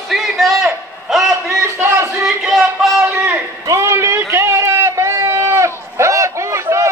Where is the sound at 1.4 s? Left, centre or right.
Right.